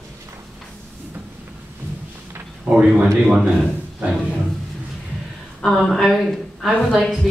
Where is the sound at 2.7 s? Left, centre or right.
Right.